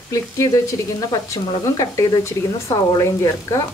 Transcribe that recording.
Split ചെയ്ത് വെച്ചിരിക്കുന്ന പച്ചമുളകും കട്ട് ചെയ്ത് വെച്ചിരിക്കുന്ന സവോളയും ചേർക്കുക.